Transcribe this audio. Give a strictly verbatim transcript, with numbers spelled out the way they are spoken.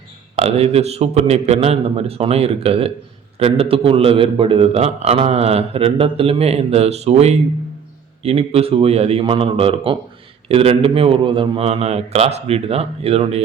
அதே இது சூப்பர் நேப்பியர்னால் இந்த மாதிரி சொனை இருக்காது. ரெண்டுத்துக்கும் உள்ள வேறுபாடு இது தான். ஆனால் ரெண்டுத்துலையுமே இந்த சுவை, இனிப்பு சுவை அதிகமான இருக்கும். இது ரெண்டுமே ஒரு விதமான கிராஸ் ப்ரீடு தான். இதனுடைய.